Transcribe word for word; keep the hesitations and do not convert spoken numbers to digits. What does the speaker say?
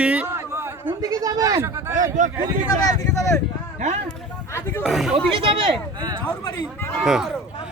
কোন দিকে যাবেন? হ্যাঁ, ওদিকে যাবে। হ্যাঁ।